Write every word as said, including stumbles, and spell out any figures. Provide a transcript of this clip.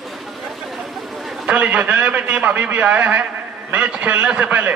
चलिए, जितने भी टीम अभी भी आए हैं मैच खेलने से पहले।